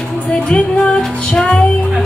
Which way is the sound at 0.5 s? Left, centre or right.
Left.